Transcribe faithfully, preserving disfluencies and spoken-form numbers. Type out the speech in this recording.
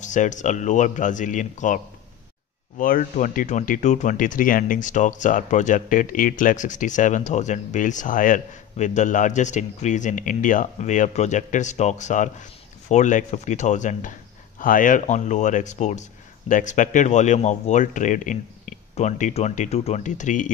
Offsets a lower Brazilian crop. World twenty twenty-two twenty-three ending stocks are projected eight lakh sixty-seven thousand bales higher, with the largest increase in India, where projected stocks are four lakh fifty thousand higher on lower exports. The expected volume of world trade in twenty twenty-two twenty-three.